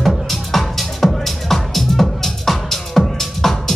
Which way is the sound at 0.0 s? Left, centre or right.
Centre.